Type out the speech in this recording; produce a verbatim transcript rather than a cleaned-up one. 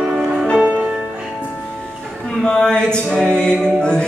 My day in the